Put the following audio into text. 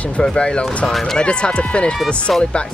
For a very long time, and I just had to finish with a solid back.